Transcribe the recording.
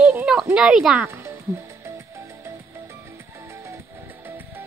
Did not know that.